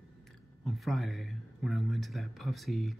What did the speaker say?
On Friday, when I went to that Puffsy